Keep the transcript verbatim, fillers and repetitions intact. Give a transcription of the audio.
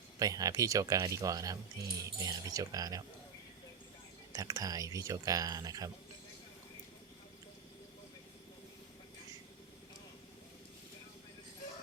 ไปหาพี่โจกาดีกว่านะครับ นี่ไปหาพี่โจกาแล้ว ทักทายพี่โจกานะครับ